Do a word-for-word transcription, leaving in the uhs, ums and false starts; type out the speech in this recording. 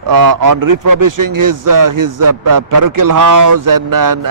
uh, on refurbishing his uh, his uh, parochial house and, and.